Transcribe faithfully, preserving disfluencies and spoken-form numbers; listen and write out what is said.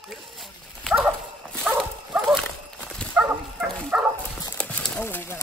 Big tree. Oh, I got.